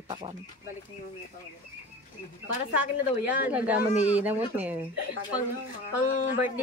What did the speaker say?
Pakwam. Balik mo mamaya pa ulit. Para sa akin na daw yan. Talaga mo ni Ina mo ni. Pang birthday.